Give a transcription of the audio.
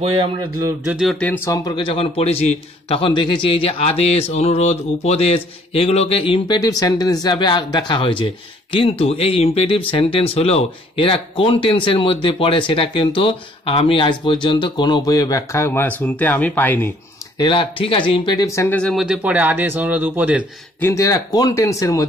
বইয়ে আমরা যদিও টেন্স সম্পর্কে যখন পড়েছি, তখন দেখেছি এই যে আদেশ, অনুরোধ, উপদেশ, এগুলোকে ইম্পারেটিভ সেন্টেন্স হিসাবে দেখা হয়েছে। কিন্তু এই ইম্পারেটিভ সেন্টেন্স হলেও এরা কোন টেন্সের মধ্যে পড়ে, সেটা কিন্তু আমি আজ পর্যন্ত কোনো বইয়ে ব্যাখ্যা মানে শুনতে আমি পাইনি। এরা ঠিক আছে ইম্পারেটিভ সেন্টেন্সের মধ্যে পড়ে, আদেশ, অনুরোধ, উপদেশ, কিন্তু এরা কোন টেন্সের মধ্যে।